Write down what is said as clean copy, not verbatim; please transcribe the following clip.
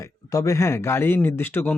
তবে হ্যাঁ, গাড়ি নির্দিষ্ট।